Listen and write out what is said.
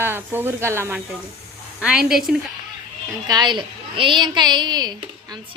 పొగురు కల్లామంటది. ఆయన తెచ్చిన కాయలు వెయ్యి, ఇంకా వెయ్యి అంత.